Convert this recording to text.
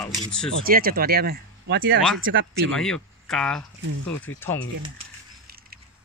哦，这个足大粒的，我这个是这个扁。这嘛有加好去痛。